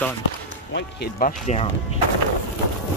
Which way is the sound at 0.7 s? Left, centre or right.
Left.